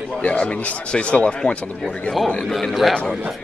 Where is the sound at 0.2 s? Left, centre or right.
Left.